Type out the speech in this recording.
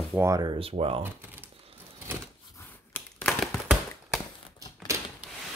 Water as well.